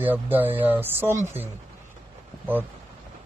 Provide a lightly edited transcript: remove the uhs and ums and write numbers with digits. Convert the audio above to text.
Have died or something. But.